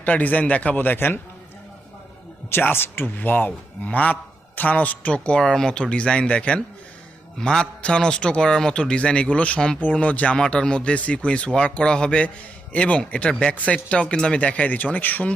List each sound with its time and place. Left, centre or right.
0.0 s a man's voice: left
2.5 s a man's voice: left
10.3 s a man's voice: centre; by 15.3 s left